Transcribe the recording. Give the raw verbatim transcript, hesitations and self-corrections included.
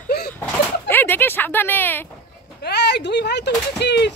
এই দেখে সাবধানে। এই দুই ভাই তো উঠেছিস।